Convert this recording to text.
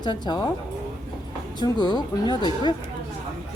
괜찮죠? 중국 음료도 있고요.